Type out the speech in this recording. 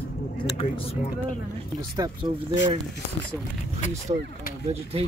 With the great swamp. The steps over there, you can see some prehistoric vegetation.